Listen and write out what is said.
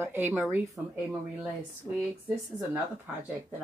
Amarie from Amarie Lace Wigs. This is another project that